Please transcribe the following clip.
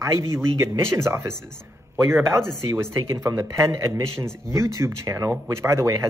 Ivy League admissions offices. What you're about to see was taken from the Penn Admissions YouTube channel, which, by the way, has